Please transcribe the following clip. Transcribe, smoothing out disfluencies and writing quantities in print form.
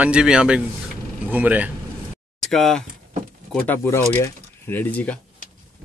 जी भी यहाँ पे घूम रहे हैं। इसका कोटा पूरा हो गया है रेडी जी का।